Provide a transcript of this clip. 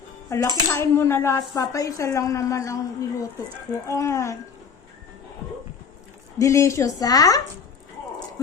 Ala, kinain mo na lahat, Papa. Isa lang naman ang niluto ko. Ah. Delicious, ah?